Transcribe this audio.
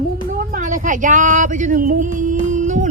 มุมนู้นมาเลยค่ะ ยาวไปจนถึงมุมนู่น